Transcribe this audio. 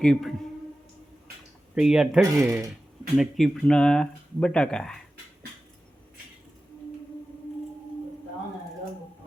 Chips તૈયાર થશે અને ચિપ્સના બટાકા.